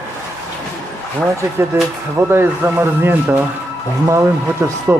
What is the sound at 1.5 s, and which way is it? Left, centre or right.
Speech, right.